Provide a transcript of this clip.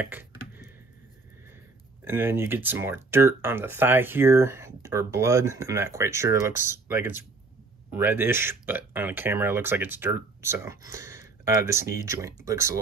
And then you get some more dirt on the thigh here, or blood. I'm not quite sure. It looks like it's reddish, but on the camera it looks like it's dirt. So this knee joint looks a little